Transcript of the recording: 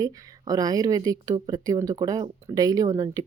ಅವ್ರ ಆಯುರ್ವೇದಿಕ್ದು ಪ್ರತಿಯೊಂದು ಕೂಡ ಡೈಲಿ ಒಂದೊಂದು ಟಿಪ್.